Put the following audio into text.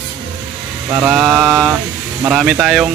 Para marami tayong